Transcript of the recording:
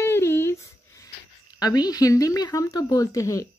अभी हिंदी में हम तो बोलते हैं।